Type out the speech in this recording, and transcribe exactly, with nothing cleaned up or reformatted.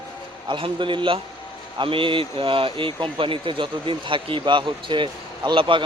আলহামদুলিল্লাহ, আমি এই কোম্পানিতে যতদিন থাকি বা হচ্ছে আল্লাহ পাক।